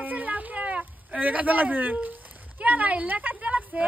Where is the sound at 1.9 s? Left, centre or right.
Right.